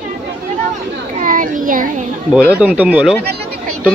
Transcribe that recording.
लिया है। बोलो तुम बोलो। तुम।